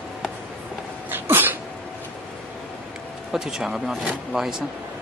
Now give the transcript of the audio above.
嗰條長嘅俾我睇，攞起身。